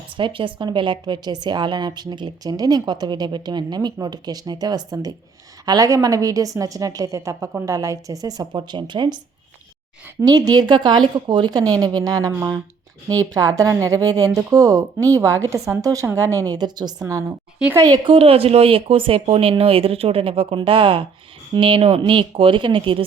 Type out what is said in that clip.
Subscribe చేసుకొని bell activate చేసి all అనే ఆప్షన్ని క్లిక్ చేయండి. నేను కొత్త వీడియో పెట్టి వెంటనే మీకు నోటిఫికేషన్ అయితే వస్తుంది. అలాగే మన వీడియోస్ నచ్చినట్లయితే తప్పకుండా లైక్ చేసి సపోర్ట్ చేయండి ఫ్రెండ్స్. నీ దీర్ఘకాలిక కోరిక నేను విన్నానమ్మా. నీ ప్రార్థన నెరవేరేందుకు నీ వాకిట సంతోషంగా నేను ఎదురు చూస్తున్నాను. ఇక ఎక్కువ రోజులు ఎక్కువసేపు నిన్ను ఎదురు చూడనివ్వకుండా నేను నీ కోరికని తీరు.